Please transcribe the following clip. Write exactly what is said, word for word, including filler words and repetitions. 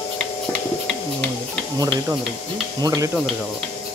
மூணு லிட்டர், மூன்றரை லிட்டர் வந்துருக்கு. மூன்றரை லிட்டர் வந்துருக்கு அவ்வளோ.